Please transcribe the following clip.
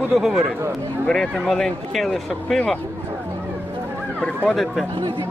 Буду говорити. Берете маленький келишок пива, приходите.